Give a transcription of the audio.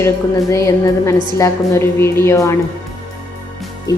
എടുക്കുന്നത് എന്നത് മനസ്സിലാക്കുന്ന ഒരു വീഡിയോ ആണ്.